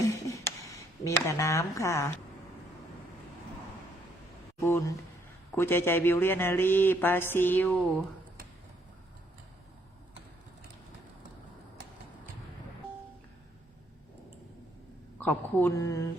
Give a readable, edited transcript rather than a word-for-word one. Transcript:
มีแต่น้ำค่ะ คุณครูใจใจบิวเลียนารีปลาซิว ขอบคุณ